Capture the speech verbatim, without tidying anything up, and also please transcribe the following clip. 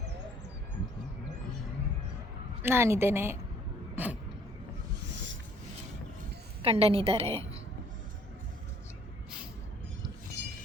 ನಾನಿದ್ದೇನೆ, ಕಂಡನಿದ್ದಾರೆ.